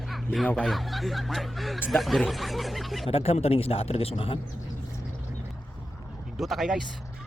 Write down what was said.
Lingaw kayo. Isda dire. Madaghan mo taning isda ato guys unahan. Nindota kay guys.